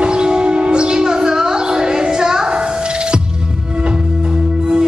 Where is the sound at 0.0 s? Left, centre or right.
Right.